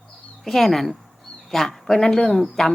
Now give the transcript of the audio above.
แค่นั้นจ้ะเพราะฉะนั้นเรื่องจำ